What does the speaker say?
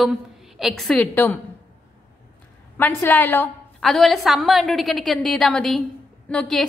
X കിട്ടും. മനസ്സിലായല്ലോ? അതുപോലെ സമ്മ കണ്ടുപിടിക്കണമെങ്കിൽ എന്ത് ചെയ്താൽ മതി? നോക്കിയേ.